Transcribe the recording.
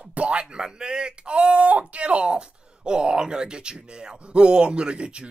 Biting my neck. Oh, get off. Oh, I'm going to get you now. Oh, I'm going to get you.